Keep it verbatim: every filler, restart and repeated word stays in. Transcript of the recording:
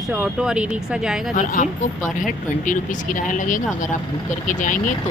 Auto और e rickshaw जाएगा। और आपको पर head twenty rupees किराया लगेगा अगर आप बुक करके जाएंगे तो।